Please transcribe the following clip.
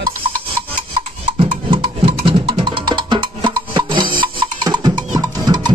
(no speech)